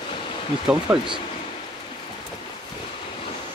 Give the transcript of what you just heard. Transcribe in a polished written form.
He's gone, folks.